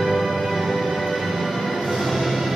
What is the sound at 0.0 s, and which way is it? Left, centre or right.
Music, centre.